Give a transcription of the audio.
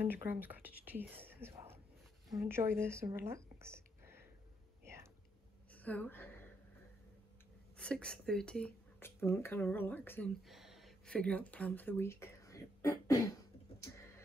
100 grams cottage cheese as well. I'll enjoy this and relax. Yeah. So 6:30, just been kind of relaxing, figuring out the plan for the week.